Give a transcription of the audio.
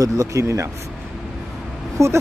Good looking enough. Who the